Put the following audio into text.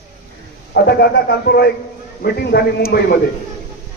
आता काका, काल परवा एक मीटिंग झाली मुंबईमध्ये.